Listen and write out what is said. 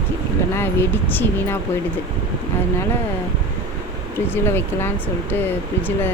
இல்லைன்னா வெடித்து வீணாக போயிடுது. அதனால் ஃப்ரிட்ஜில் வைக்கலான்னு சொல்லிட்டு ஃப்ரிட்ஜில்.